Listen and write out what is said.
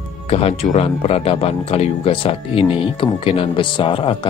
Kehancuran peradaban Kali Yuga saat ini kemungkinan besar akan